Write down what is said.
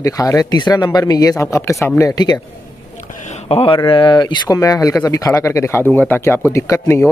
दिखा रहे हैं। तीसरा नंबर में ये आपके सामने है, ठीक है। और इसको मैं हल्का सा भी खड़ा करके दिखा दूंगा ताकि आपको दिक्कत नहीं हो।